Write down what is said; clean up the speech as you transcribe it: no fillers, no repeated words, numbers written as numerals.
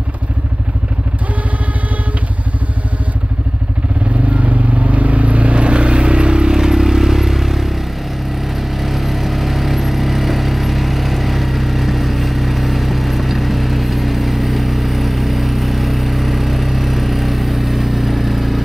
(no speech)